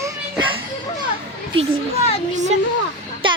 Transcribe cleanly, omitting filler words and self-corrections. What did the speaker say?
Піднімаємося. Так.